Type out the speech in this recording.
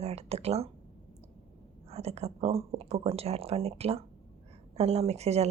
எடுத்துக்கலாம். அதுக்கப்புறம் உப்பு கொஞ்சம் ஆட் பண்ணிக்கலாம். நல்லா மிக்ஸி ஜாரில்.